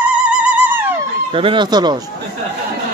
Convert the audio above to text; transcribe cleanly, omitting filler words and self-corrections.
Que vienen los toros.